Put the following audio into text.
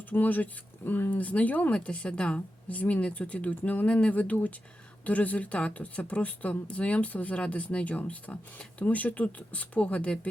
Можуть знайомитися, да, зміни тут ідуть, але вони не ведуть до результату. Це просто знайомство заради знайомства. Тому що тут спогади.